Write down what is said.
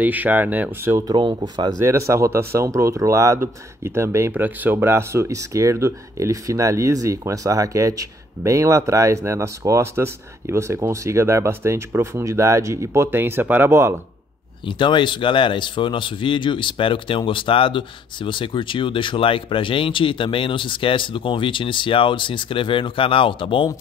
Deixar, né, o seu tronco fazer essa rotação para o outro lado e também para que o seu braço esquerdo ele finalize com essa raquete bem lá atrás, né, nas costas, e você consiga dar bastante profundidade e potência para a bola. Então é isso, galera, esse foi o nosso vídeo, espero que tenham gostado. Se você curtiu, deixa o like pra gente e também não se esquece do convite inicial de se inscrever no canal, tá bom?